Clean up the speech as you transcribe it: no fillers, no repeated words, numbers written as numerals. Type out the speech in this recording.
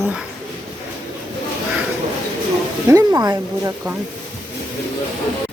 Немає буряка.